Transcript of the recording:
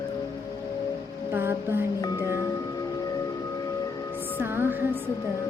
ಬಾಬಾನಿಂದ ಸಾಹಸದ.